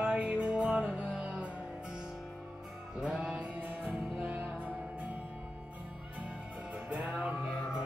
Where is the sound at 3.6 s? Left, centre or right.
Right.